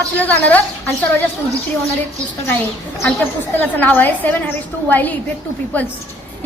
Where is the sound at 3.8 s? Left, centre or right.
Left.